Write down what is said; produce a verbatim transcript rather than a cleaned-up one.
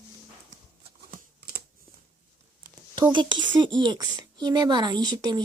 토게키스 이엑스 힘의 바람 이십 데미지.